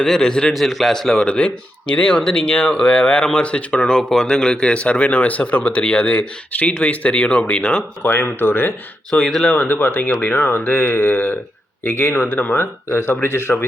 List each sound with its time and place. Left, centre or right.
0.0 s a man's voice: centre
0.5 s speech: centre
8.2 s speech: left
9.0 s a man's voice: centre
9.5 s speech: left